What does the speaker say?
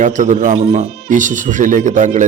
യാത്ര തുടരാമെന്ന ഈ ശുശ്രൂഷയിലേക്ക് താങ്കളെ.